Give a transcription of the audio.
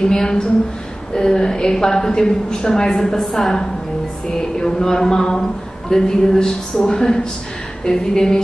É claro que o tempo custa mais a passar, não é? Isso é o normal da vida das pessoas. A vida é